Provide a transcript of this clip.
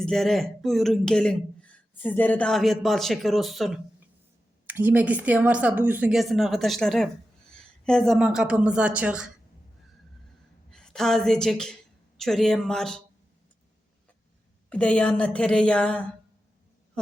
Sizlere buyurun gelin. Sizlere de afiyet bal şeker olsun. Yemek isteyen varsa buyursun gelsin arkadaşlarım. Her zaman kapımız açık. Tazecik çöreğim var. Bir de yanına tereyağı.